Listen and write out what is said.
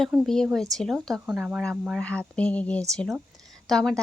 যখন বিয়ে হয়েছিল তখন আমার আম্মার হাত ভেঙে গিয়েছিল। তো আমার